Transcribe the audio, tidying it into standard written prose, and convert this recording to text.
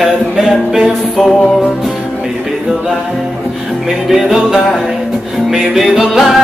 Had met before. Maybe the light, maybe the light, maybe the light.